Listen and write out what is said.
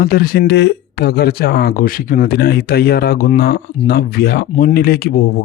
ആദർശിന്റെ തകർച്ച ആഘോഷിക്കുന്നതിനായി തയ്യാറാകുന്ന നവ്യ മുന്നിലേക്ക് പോവുക.